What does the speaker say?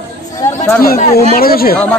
কি, ও মারা গেছে?